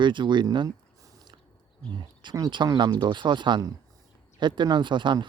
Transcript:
보여주고 있는 충청남도 서산, 해 뜨는 서산.